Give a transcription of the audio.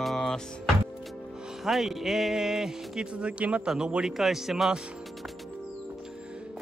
ます。はい、引き続きまた登り返してます。